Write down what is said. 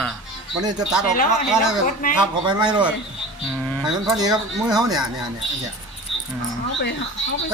วันนี้จะตัดออกมา ให้เรากดไหม พับเข้าไปไหมโลด ให้มันพอดีกับมือเฮาเนี่ย เนี่ย เนี่ย เอาไป